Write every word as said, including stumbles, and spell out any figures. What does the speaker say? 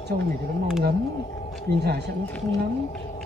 Trâu này thì nó mau ngấm, mình thả sẽ nó không ngấm.